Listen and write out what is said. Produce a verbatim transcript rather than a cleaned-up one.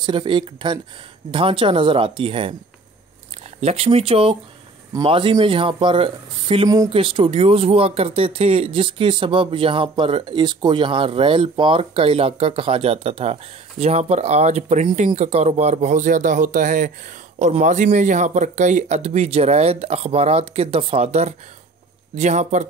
सिर्फ एक ढांचा नज़र आती है। लक्ष्मी चौक माजी में यहाँ पर फ़िल्मों के स्टूडियोज़ हुआ करते थे, जिसके सबब यहाँ पर इसको यहाँ रेल पार्क का इलाका कहा जाता था। यहाँ पर आज प्रिंटिंग का कारोबार बहुत ज़्यादा होता है और माजी में यहाँ पर कई अदबी जरायद अखबारात के दफातर यहाँ पर।